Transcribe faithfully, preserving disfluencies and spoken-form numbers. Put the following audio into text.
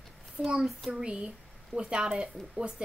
Form three without it, with